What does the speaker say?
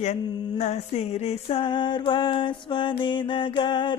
ಎನ್ನ ಸಿರಿ ಸರ್ವಸ್ವ ನಿನಗರ್ಪಿಸುವೆ.